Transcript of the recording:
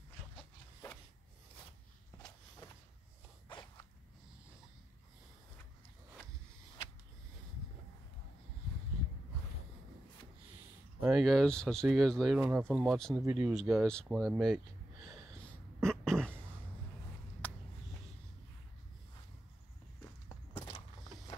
Alright guys, I'll see you guys later and have fun watching the videos, guys, what I make.